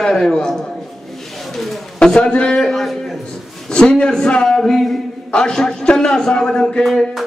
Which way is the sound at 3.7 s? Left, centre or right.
Centre.